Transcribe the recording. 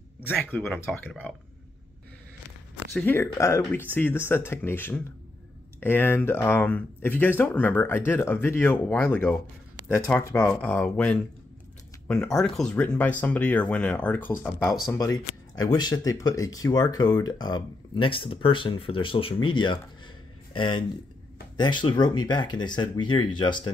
Exactly what I'm talking about. So here we can see this is a TechNation. And if you guys don't remember, I did a video a while ago that talked about when an article is written by somebody or when an article is about somebody, I wish that they put a QR code next to the person for their social media. And they actually wrote me back and they said, "We hear you, Justin.